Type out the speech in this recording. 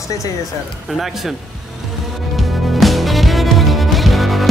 చేశారు. And action.